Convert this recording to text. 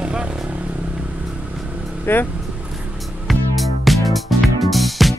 Yeah.